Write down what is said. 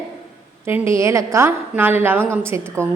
2 ஏலக்காய், 4 லவங்கம் சேர்த்துக்கோங்க.